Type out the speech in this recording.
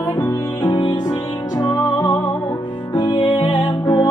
的心中，眼。